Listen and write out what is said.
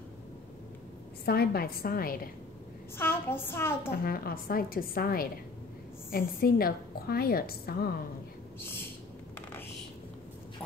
Side by side. Side by side. Or side to side. And sing a quiet song.